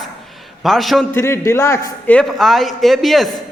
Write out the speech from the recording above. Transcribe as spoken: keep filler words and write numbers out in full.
Version three deluxe F I A B S.